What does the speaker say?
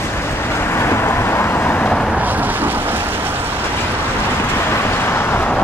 (no speech)